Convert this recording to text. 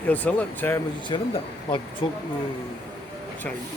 El salla, çayımızı içelim de. Bak çok çay.